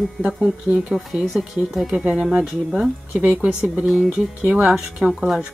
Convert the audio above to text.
Da comprinha que eu fiz aqui da Echeveria Madiba, que veio com esse brinde, que eu acho que é um colar de